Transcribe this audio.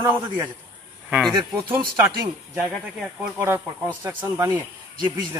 মতো দেওয়া যেত। এদের প্রথম স্টার্টিং জায়গাটাকে অ্যাকোয়ার করার পর কনস্ট্রাকশন বানিয়ে যে বিজনেস।